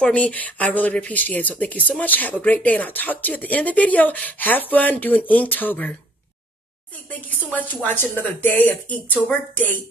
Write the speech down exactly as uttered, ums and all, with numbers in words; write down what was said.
For me, I really appreciate it. So thank you so much. Have a great day, and I'll talk to you at the end of the video. Have fun doing Inktober. Thank you so much for watching another day of Inktober, day.